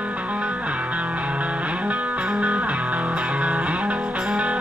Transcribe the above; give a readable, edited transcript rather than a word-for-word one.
(no speech)